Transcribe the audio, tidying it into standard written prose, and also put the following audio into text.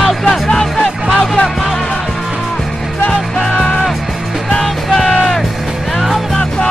Kanker, kanker, kanker, kanker, kanker. Allemaal.